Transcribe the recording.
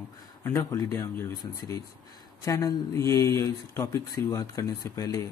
Under holiday observation series channel. ये topic शुरुआत करने से पहले।